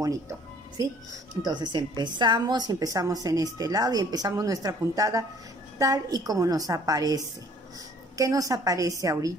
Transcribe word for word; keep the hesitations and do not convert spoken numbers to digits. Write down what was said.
Bonito, ¿sí? Entonces empezamos, empezamos en este lado y empezamos nuestra puntada tal y como nos aparece. ¿Qué nos aparece ahorita?